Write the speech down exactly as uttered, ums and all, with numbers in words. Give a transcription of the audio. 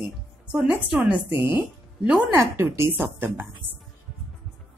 So next one is the loan activities of the banks.